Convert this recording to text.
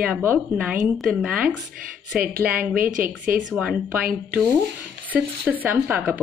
About 9th Maths set language exercise 1.2 6th sum பார்க்க.